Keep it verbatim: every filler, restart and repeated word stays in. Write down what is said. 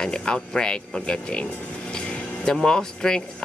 And outrage on the team. The most strict.